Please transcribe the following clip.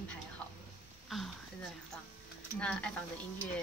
排好了啊，真的很棒。那爱访的音乐。